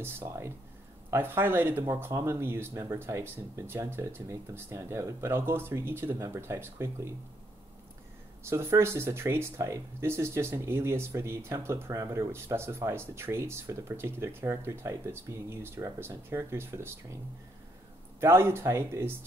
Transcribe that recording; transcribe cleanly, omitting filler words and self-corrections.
Slide. I've highlighted the more commonly used member types in magenta to make them stand out, but I'll go through each of the member types quickly. So the first is the traits type. This is just an alias for the template parameter which specifies the traits for the particular character type that's being used to represent characters for the string. Value type is